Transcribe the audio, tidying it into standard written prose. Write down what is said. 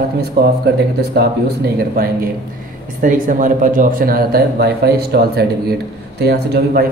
में इसको ऑफ कर देंगे तो इसका आप यूज़ नहीं कर पाएंगे। इस तरीके से हमारे पास जो ऑप्शन आ जाता है wifi install certificate, तो यहाँ से जो भी वाईफाई।